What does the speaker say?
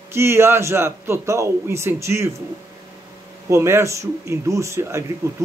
Que haja total incentivo, comércio, indústria, agricultura.